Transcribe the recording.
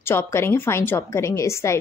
Chop करेंगे, fine chop करेंगे इस टाइप।